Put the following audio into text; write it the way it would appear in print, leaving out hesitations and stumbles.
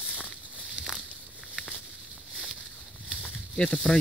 Это